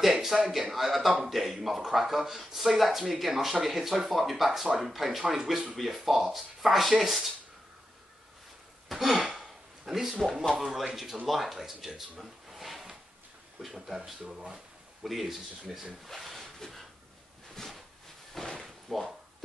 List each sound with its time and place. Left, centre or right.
0.0 s speech: centre
8.8 s a sound: centre
10.5 s speech: centre
14.2 s speech: centre
15.0 s speech: centre
15.7 s speech: centre
16.1 s a sound: centre
17.6 s a sound: centre
18.9 s speech: centre